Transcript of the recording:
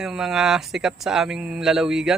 Yung mga sikat sa aming lalawigan.